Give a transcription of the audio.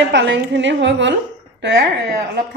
পালেংখিনি হৈ গ'ল তৈয়াৰ, অলপ।